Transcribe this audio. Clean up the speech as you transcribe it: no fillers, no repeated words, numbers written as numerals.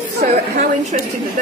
So how interesting that.